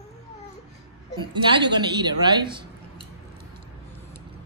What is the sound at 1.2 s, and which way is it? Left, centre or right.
Speech, centre.